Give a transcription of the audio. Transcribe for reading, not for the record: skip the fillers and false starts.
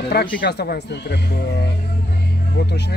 Practic asta voiam să te întreb. Botoșenii.